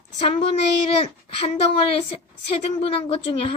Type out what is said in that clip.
3분의 1은 한 덩어리를 세 등분한 것 중에.